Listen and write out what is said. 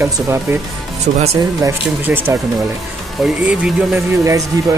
कल सुबह से लाइव स्ट्रीम फिर से स्टार्ट होने वाला है। और ये वीडियो में भी गाइस गिव।